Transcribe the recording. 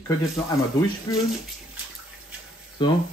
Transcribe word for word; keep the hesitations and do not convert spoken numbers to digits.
Ihr könnt jetzt noch einmal durchspülen. So.